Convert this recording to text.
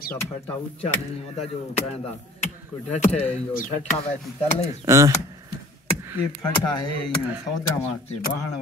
دا پھٹا اچا نہیں ہوندا جو کہندا کوئی ڈھٹھے، او ڈھٹھا ویسی تلے۔ ہاں۔ اے پھٹا ہے ایویں سودیاں واسطے، ٻہݨ۔